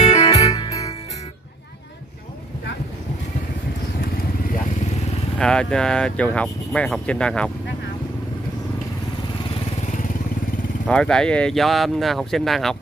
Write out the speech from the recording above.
Dạ. Trường học mấy học sinh đang học. Rồi tại do học sinh đang học.